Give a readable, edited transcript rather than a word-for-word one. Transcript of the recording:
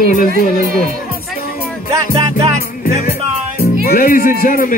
Let's do it. Let's do it. Dot, dot, dot. Never mind. Ladies and gentlemen.